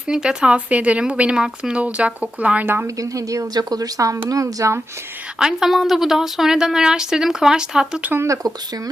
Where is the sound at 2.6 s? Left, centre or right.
Right.